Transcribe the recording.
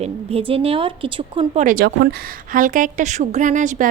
ভেজে নেওয়ার কিছুক্ষণ পরে যখন হালকা একটা সুঘ্রাণ আসবে।